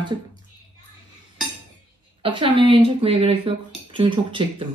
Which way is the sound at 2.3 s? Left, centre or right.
Centre.